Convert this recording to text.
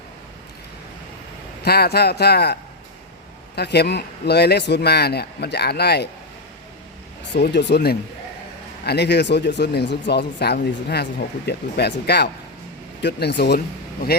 ถ้าเข็มเลยเลขศูนย์มาเนี่ย มันจะอ่านได้ 0.01 อันนี้คือ 0.01 02 03 04 05 06 07 08 09.10 โอเค